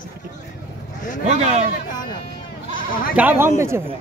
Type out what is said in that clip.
हो गया। क्या भाव में बेचे भाई?